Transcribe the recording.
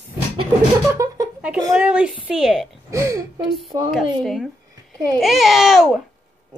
I can literally see it. I'm falling. Disgusting. Okay. Ew!